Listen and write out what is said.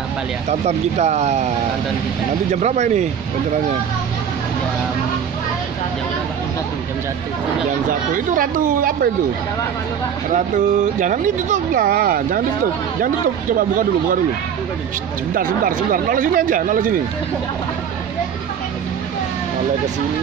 Hafal ya. Tonton kita. Tonton kita. Nanti jam berapa ini rencananya? Jam berapa? Jam 1. Jam 1. Jam 1. Itu ratu apa itu? Ratu, jangan ditutup lah, jangan ditutup. Jangan ditutup. Coba buka dulu, buka dulu. Sebentar, sebentar, sebentar. Noleh sini aja, noleh sini. Noleh ke sini.